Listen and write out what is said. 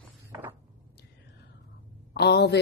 All